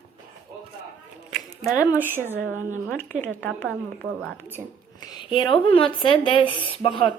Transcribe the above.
Беремо ще зелений маркер і тапаємо по лапці. І робимо це десь багато.